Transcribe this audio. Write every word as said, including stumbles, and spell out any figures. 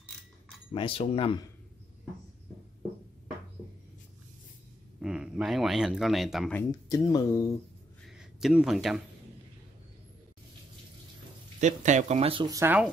Máy số năm. Ừ, máy ngoại hình con này tầm khoảng chín mươi, chín mươi phần trăm. Tiếp theo con máy số sáu.